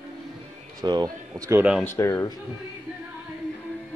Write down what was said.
So let's go downstairs.